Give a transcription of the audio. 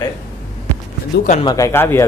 દુકાનમાં કંઈક આવી.